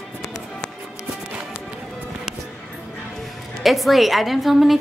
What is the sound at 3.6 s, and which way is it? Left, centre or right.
A woman's voice, centre.